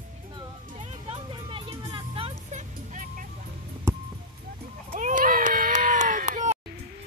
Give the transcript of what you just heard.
No, 12 me llevo las 12 a la casa.